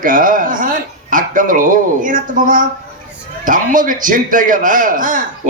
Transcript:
ಅಕ್ಕಂದಳು. ಏನತ್ತ ಬಾಬಾ? ತಮ್ಮಗ ಚಿಂತೆ ಆಗ್ಯದ.